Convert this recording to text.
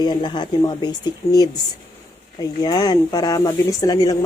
Ayan lahat yung mga basic needs. Ayan, para mabilis na lang nilang.